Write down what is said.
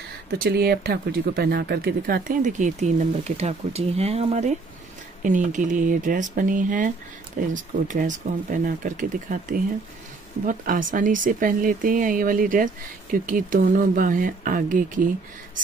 तो चलिए अब ठाकुर जी को पहना करके दिखाते हैं। देखिए 3 नंबर के ठाकुर जी हैं हमारे, इन्हीं के लिए ये ड्रेस बनी है। तो इसको ड्रेस को हम पहना करके दिखाते हैं। बहुत आसानी से पहन लेते हैं ये वाली ड्रेस, क्योंकि दोनों बाहें आगे की।